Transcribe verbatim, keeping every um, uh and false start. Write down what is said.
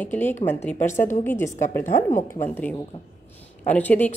के लिए एक मंत्रिपरिषद होगी जिसका प्रधान मुख्यमंत्री होगा। अनुच्छेद एक।